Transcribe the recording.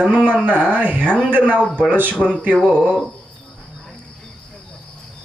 ಜನ್ಮನ್ನ ಹೆಂಗ ನಾವು ಬಳಸ್ಕೊಂತೀವೋ.